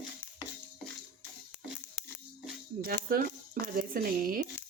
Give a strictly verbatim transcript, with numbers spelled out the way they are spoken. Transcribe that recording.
जास्त भाजायचं नाही आहे.